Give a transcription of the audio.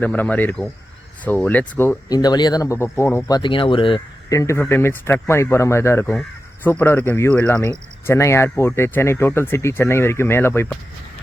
திரும்புகிற மாதிரி இருக்கும். So let's go. இந்த வழியாக தான் நம்ம இப்போ போகணும். பார்த்தீங்கன்னா ஒரு 10 to 15 minutes trek பண்ணி போகிற மாதிரி தான் இருக்கும். சூப்பராக இருக்கும் வியூ எல்லாமே. Chennai airport, Chennai total city, Chennai வரைக்கும் மேலே போய்.